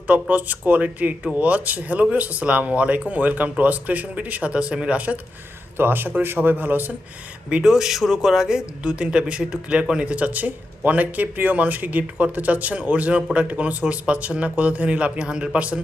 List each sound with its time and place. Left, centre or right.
0.1 s speech: centre
7.5 s speech: centre